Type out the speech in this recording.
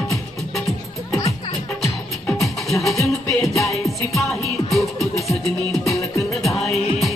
जहाँ जंग पे जाए सिपाही तो खुद सजनी तिलक लगाए।